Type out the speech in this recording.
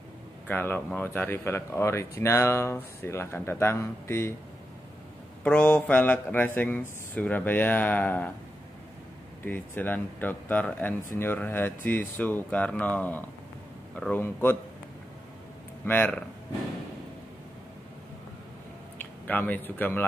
Kalau mau cari velg original, silahkan datang di Pro Velg Racing Surabaya di Jalan Dr. Insinyur Haji Soekarno, Rungkut, Mer. Kami juga